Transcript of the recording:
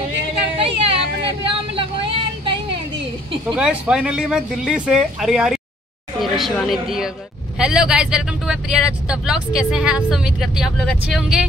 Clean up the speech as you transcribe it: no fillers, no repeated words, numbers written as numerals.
करते ही है अपने ब्याह में लगवाए हैं तई मेहंदी। तो गाइस फाइनली मैं दिल्ली से Ariyari Hello guys, welcome to my Priya Rajput vlogs. कैसे हैं आप सब? उम्मीद करती हूँ आप लोग अच्छे होंगे।